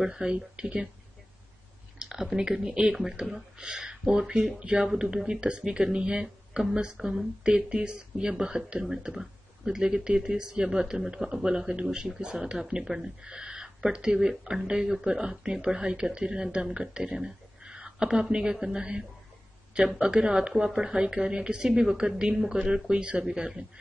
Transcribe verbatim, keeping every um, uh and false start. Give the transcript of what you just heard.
पढ़ाई, ठीक है, आपने करनी है एक मरतबा। और फिर या वदूदू की तस्बीह करनी है कम अज़ कम तैतीस या बहत्तर मरतबा, मतलब कि तैतीस या बहत्तर मरतबा अव्वल आखिर दुरूद शरीफ के साथ आपने पढ़ना है। पढ़ते हुए अंडे के ऊपर आपने पढ़ाई करते रहना, दम करते रहना। अब आपने क्या करना है, जब अगर रात को आप पढ़ाई कर रहे हैं, किसी भी वक्त दिन मुकर्रर कोई सा भी कर रहे हैं।